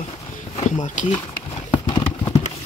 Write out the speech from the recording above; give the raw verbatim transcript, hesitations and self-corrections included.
Arrumar aqui.